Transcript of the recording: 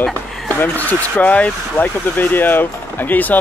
Remember to subscribe, like up the video, and get yourself